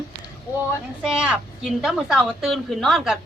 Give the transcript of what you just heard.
โอ้ย ยังแซ่บ กินแต่มื้อเช้าก็ตื่นขึ้นนอนก็